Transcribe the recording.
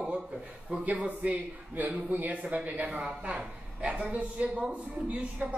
Outra. Porque você não conhece, você vai pegar e vai matar. É travesti é igualzinho um bicho que